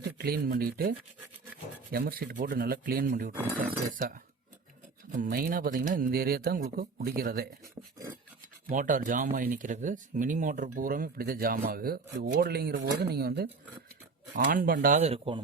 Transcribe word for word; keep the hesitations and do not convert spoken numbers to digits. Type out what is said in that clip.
Clean பண்ணிவிட்டு எமர் sheet போட்டு நல்லா க்ளீன் பண்ணி விட்ருங்க சர்ஃபேஸாக. மெயினாக பார்த்தீங்கன்னா இந்த ஏரியா தான் உங்களுக்கு பிடிக்கிறதே. மோட்டார் ஜாம் ஆகி நிற்கிறதுக்கு மினி மோட்டர் பூராமே இப்படி தான் ஜாம் ஆகுது. இப்படி ஓடலைங்கிற போது நீங்கள் வந்து ஆன் பண்ணாத இருக்கணும்.